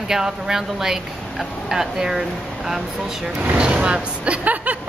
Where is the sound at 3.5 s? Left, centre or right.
Right.